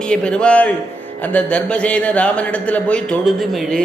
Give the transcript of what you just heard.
பெருமாள் அந்த தர்பசேன ராமனிடத்துல போய் தொழுது மிழு.